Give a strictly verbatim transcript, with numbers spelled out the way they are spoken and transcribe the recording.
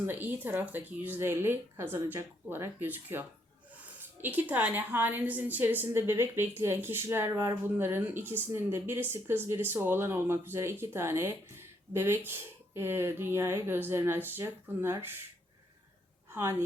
İyi taraftaki yüzde elli kazanacak olarak gözüküyor. İki tane hanenizin içerisinde bebek bekleyen kişiler var. Bunların ikisinin de birisi kız birisi oğlan olmak üzere iki tane bebek e, dünyaya gözlerini açacak. Bunlar hane.